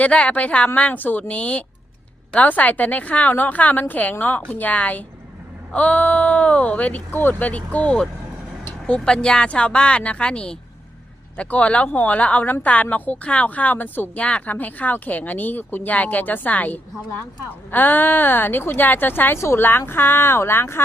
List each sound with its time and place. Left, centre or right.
0.0 s a woman's voice: left
0.9 s a woman's voice: left
7.1 s speech: left
8.9 s a woman's voice: centre; by 14.1 s left
14.2 s a woman's voice: left
19.4 s a woman's voice: left
19.8 s speech: left